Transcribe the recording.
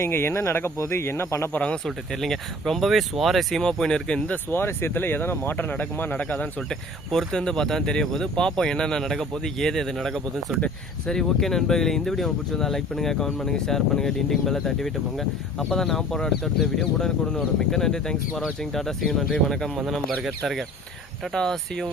இங்கே என்ன நடக்க போகுது, என்ன பண்ண போகிறாங்கன்னு சொல்லிட்டு தெரியலங்க. ரொம்பவே சுவாரஸ்யமாக போயின்னு இருக்குது. இந்த சுவாரஸ்யத்தில் எதனா மாற்றம் நடக்குமா நடக்காதான்னு சொல்லிட்டு பொறுத்து வந்து பார்த்தா தெரிய போகுது. பார்ப்போம் என்னென்ன நடக்க போகுது, ஏது எது நடக்க போகுதுன்னு சொல்லிட்டு. சரி, ஓகே நண்பர்களே, இந்த வீடியோ உங்களுக்கு பிடிச்சிருந்தா லைக் பண்ணுங்கள், கமெண்ட் பண்ணுங்கள், ஷேர் பண்ணுங்கள், டிண்டிங் பெல்லை தட்டி விட்டு போங்க. அப்போ தான் நான் போகிற அடுத்தடுத்த வீடியோ உடனுக்குடன் வரும். மிக்க நன்றி. Thanks for வாட்சிங். டாடா, சியூ. நன்றி, வணக்கம், வந்தனம், பர்கர் தருக. டாடா, சியூ.